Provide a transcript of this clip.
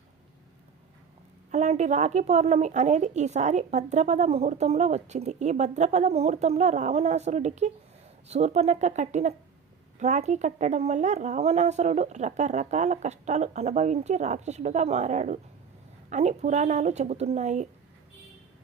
అలాంటి రాఖీ పౌర్ణమి అనేది ఈసారి భద్రపద ముహూర్తంలో వచ్చింది. ఈ భద్రపద ముహూర్తంలో రావణాసురుడికి శూర్పణఖ కట్టిన రాఖీ కట్టడం వల్ల రావణాసురుడు రకరకాల కష్టాలు అనుభవించి రాక్షసుడుగా మారాడు అని పురాణాలు చెబుతున్నాయి.